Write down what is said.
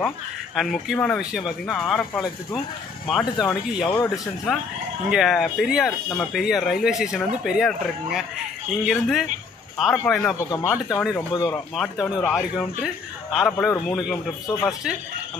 And முக்கியமான விஷயம் பார்த்திங்கன்னா, ஆரப்பாளையத்துக்கும் மாட்டுத்தாவணிக்கும் எவ்வளோ டிஸ்டன்ஸ்னால், இங்கே பெரியார், நம்ம பெரியார் ரயில்வே ஸ்டேஷன் வந்து பெரியார்கிட்ட இருக்குங்க. இங்கேருந்து ஆரப்பாளையம் தான் பக்கம். மாட்டுத்தாவணி ரொம்ப தூரம். மாட்டுத்தாவணி ஒரு 6 கிலோமீட்ரு, ஆரப்பாளையம் ஒரு 3 kilometre. So first நம்ம